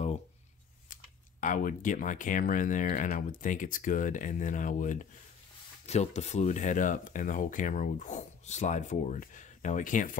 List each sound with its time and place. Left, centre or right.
1.4 s speech: left